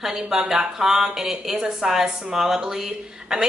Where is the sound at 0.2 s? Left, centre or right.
Centre.